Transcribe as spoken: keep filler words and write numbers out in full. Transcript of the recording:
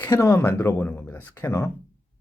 스캐너만 만들어 보는 겁니다. 스캐너.